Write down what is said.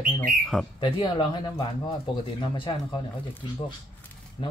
ให้นก ครับ แต่ที่เราให้น้ำหวานเพราะว่าปกติธรรมชาติของเขาเนี่ยเขาจะกินพวก